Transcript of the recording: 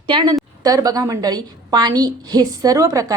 त्यानंतर बघा मंडळी, पाणी हे सर्व प्रकार.